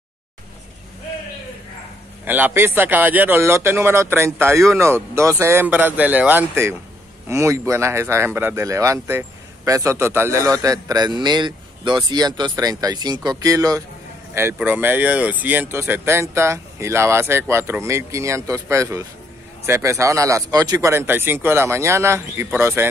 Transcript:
En la pista, caballeros, lote número 31, 12 hembras de Levante. Muy buenas esas hembras de Levante. Peso total de lote, 3.235 kilos. El promedio de 270 y la base de 4.500 pesos. Se pesaron a las 8:45 de la mañana y proceden.